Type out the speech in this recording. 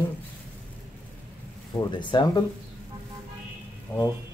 For the sample of.